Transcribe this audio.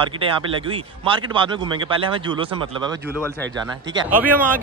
Market है यहाँ पे लगी हुई, मार्केट बाद में घूमेंगे, पहले हमें झूलों से मतलब है, हमें झूलों वाली साइड जाना है, ठीक है। अभी हम आ